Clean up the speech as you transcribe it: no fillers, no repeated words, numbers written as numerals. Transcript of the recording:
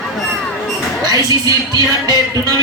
ICC T100 tournament.